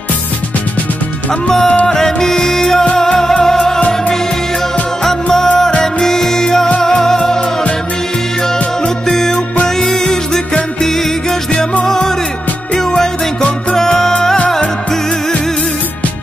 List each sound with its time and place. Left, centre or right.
1.5 s music: centre
5.0 s music: centre
8.8 s music: centre